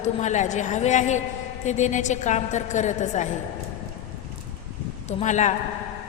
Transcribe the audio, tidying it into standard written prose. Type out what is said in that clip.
तुम्हाला जे हवे आहे ते देण्याचे काम तर करतच आहे. तुम्हाला.